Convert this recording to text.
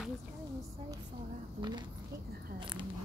He's going so far out and my feet are hurting me.